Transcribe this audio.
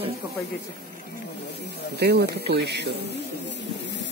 Дейл это то еще.